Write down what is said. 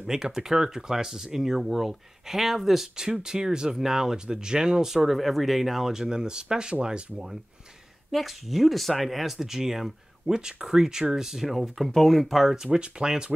Make up the character classes in your world have this two tiers of knowledge, the general sort of everyday knowledge and then the specialized one. Next, you decide as the GM which creatures, component parts, which plants,